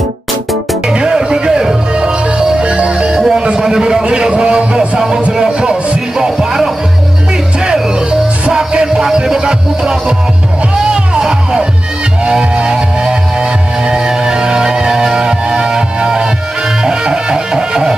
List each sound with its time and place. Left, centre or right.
0.8 s music: centre
2.6 s music: right
3.2 s music: centre
3.4 s a sound: centre
5.3 s music: centre